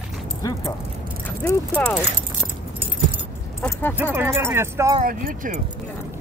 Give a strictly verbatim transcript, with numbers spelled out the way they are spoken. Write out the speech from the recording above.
Zuko. Zuko. Zuko, you're gonna be a star on YouTube. Yeah.